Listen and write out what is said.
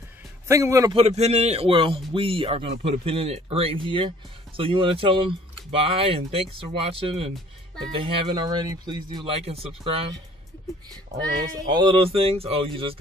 I think I'm going to put a pin in it. Well, we are going to put a pin in it right here. So you want to tell them bye and thanks for watching. And if they haven't already, please do like and subscribe. All of those things. Oh, you just